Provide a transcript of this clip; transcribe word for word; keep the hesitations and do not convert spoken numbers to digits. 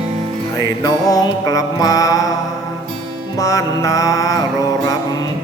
ให้น้องกลับมา บ้านนารอรับ